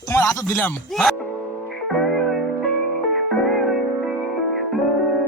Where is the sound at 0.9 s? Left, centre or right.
Centre.